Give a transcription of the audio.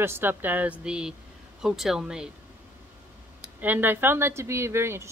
Dressed up as the hotel maid. And I found that to be a very interesting.